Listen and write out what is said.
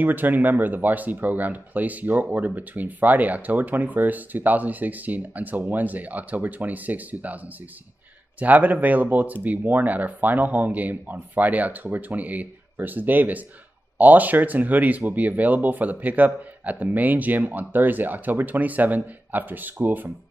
Returning member of the varsity program to place your order between Friday, October 21st, 2016 until Wednesday, October 26th, 2016, to have it available to be worn at our final home game on Friday, October 28th versus Davis. All shirts and hoodies will be available for the pickup at the main gym on Thursday, October 27th after school from